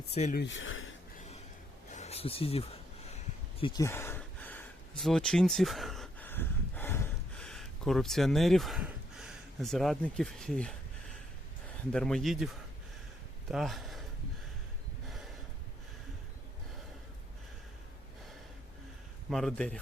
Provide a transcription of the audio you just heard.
Підселюють сусідів тільки злочинців, корупціонерів, зрадників і дармоїдів та мародерів.